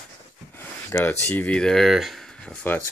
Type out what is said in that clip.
Got a TV there, a flat